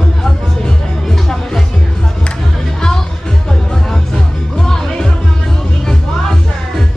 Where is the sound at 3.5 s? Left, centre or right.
Centre.